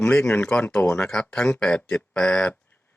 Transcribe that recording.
เลขเงินก้อนโตนะครับ ทั้ง 878